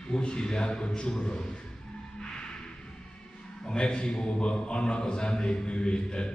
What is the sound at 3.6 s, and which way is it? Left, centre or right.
A man's voice, left.